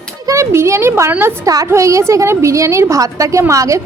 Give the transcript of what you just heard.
এখানে বিরিয়ানি বানানো স্টার্ট হয়ে গেছে। এখানে বিরিয়ানির ভাতটাকে মা আগে